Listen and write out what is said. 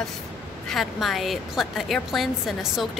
I've had my air plants and a soaked